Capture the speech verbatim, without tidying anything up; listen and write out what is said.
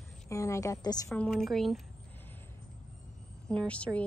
And I got this from One Green Nursery.